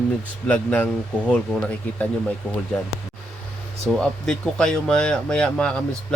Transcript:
Mix Vlog ng kuhol. Kung nakikita nyo, may kuhol dyan. So update ko kayo maya, maya mga kamix Vlog.